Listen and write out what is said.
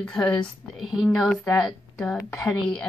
Because he knows that Penny